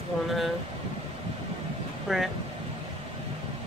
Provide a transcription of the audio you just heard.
Wanna prep.